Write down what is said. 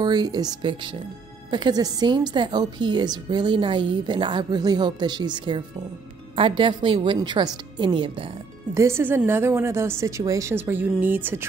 Is fiction. Because it seems that OP is really naive, and I really hope that she's careful. I definitely wouldn't trust any of that. This is another one of those situations where you need to